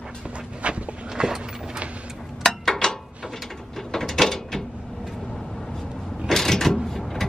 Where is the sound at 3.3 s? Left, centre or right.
Centre.